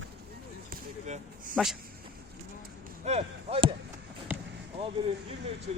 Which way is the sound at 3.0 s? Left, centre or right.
Right.